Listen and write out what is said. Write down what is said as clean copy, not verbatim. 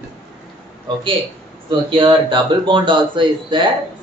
Okay, so here double bond also is there.